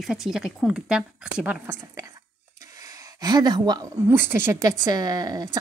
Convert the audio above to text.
فات يليق يكون قدام اختبار الفصل الثالث. هذا هو مستجدات.